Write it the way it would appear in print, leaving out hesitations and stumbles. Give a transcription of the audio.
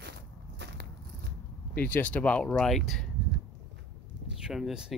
Be just about right. Let's trim this thing.